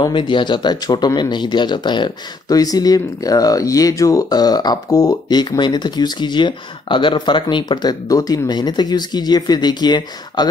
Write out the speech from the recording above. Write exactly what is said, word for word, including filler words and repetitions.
में दिया जाता है, छोटों में नहीं दिया जाता है। तो इसीलिए ये जो आपको एक महीने तक यूज़ कीजिए, अगर फ़र्क नहीं पड़ता है दो तीन महीने तक यूज़ कीजिए, फिर देखिए अगर।